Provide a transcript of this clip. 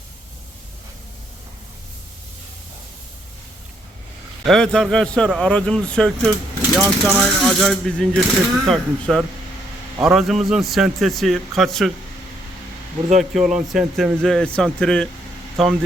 Evet arkadaşlar, aracımızı söktük. Yan sanayi acayip bir zincir seti takmışlar. Aracımızın sentesi kaçık. Buradaki olan sentemize esantiri tam.